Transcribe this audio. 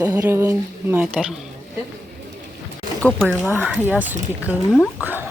Гривень метр. Купила я собі килимок.